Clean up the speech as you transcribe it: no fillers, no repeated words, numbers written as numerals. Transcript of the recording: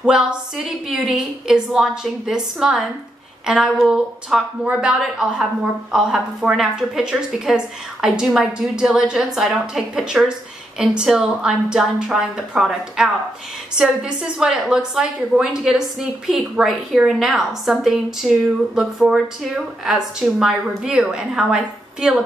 Well, City Beauty is launching this month, and I will talk more about it. I'll have before and after pictures because I do my due diligence. I don't take pictures until I'm done trying the product out. So this is what it looks like. You're going to get a sneak peek right here and now, something to look forward to as to my review and how I feel.